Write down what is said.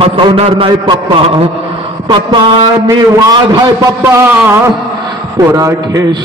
फसवणार नाही पप्पा. पप्पा, मी वाघ आहे पप्पा. पोरा घे.